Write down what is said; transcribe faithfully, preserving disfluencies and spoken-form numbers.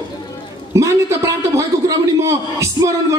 मान्यता प्राप्त भएको कुरा पनि म स्मरण।